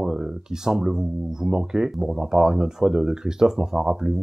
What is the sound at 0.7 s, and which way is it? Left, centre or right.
Speech, centre.